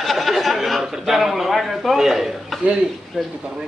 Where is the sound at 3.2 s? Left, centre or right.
Centre.